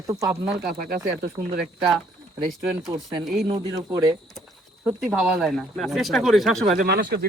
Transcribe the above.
তো পাবনার কাছাকাছি এত সুন্দর একটা রেস্টুরেন্ট করছেন এই নদীর উপরে, সত্যি ভাবা যায় না। না, চেষ্টা করি সবসময় যে মানুষকে।